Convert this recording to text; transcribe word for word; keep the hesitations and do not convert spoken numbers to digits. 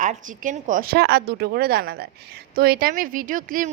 আর chicken কষা আর দুটো করে দানাদার। তো এটা আমি ভিডিও ক্লিপ।